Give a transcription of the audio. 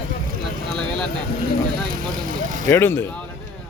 1,40,000 అన్నీ. ఇంకోటి ఉంది. ఏడుంది? కావాలంటే.